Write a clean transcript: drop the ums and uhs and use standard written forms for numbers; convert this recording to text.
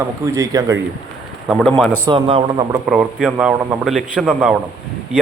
നമുക്ക് വിജയിക്കാൻ കഴിയും. നമ്മുടെ മനസ്സ് നന്നാവണം, നമ്മുടെ പ്രവൃത്തി നന്നാവണം, നമ്മുടെ ലക്ഷ്യം നന്നാവണം. ഈ